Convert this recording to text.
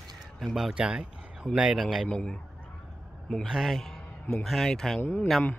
Đang bao trái. Hôm nay là ngày mùng 2 tháng 5.